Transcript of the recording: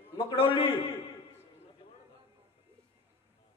Makrauli.